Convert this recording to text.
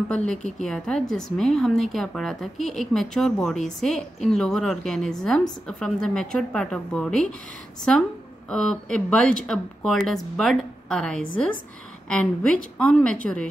लेके किया था, जिसमें हमने क्या पढ़ा था कि एक मैच्योर बॉडी से in lower organisms from the matured part of body some a bulge called as bud arises and which on